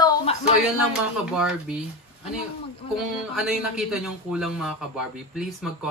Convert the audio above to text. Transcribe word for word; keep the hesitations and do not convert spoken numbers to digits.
So, ayun lang mga ka-Barbie. Ano yung, kung ano yung nakita nyong kulang mga ka-Barbie, please mag